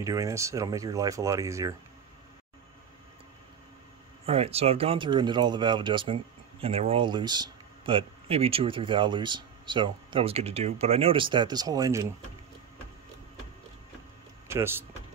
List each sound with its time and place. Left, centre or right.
0.0 s speech: centre
4.3 s speech: right
14.5 s speech: centre